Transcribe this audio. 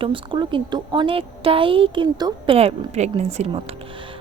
সিমটমসগুলো কিন্তু অনেকটাই কিন্তু প্রেগনেন্সির মতন।